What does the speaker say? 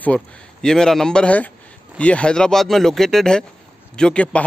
4 ये मेरा नंबर है। ये हैदराबाद में लोकेटेड है, जो कि।